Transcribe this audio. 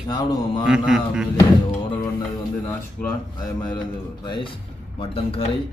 சாப்பிடுவோம்மா. உண்மையிலே ஆர்டர் பண்ணது வந்து நாசி குரான், அதே மாதிரி வந்து ரைஸ், மட்டன் கறி.